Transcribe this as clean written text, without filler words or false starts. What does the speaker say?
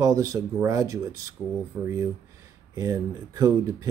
Call this a graduate school for you in